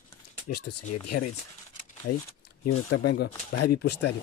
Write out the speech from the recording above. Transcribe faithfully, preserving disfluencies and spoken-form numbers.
यस्तो छ, यो धेरै छ है। यो तपाईँको भावी पुस्ताले।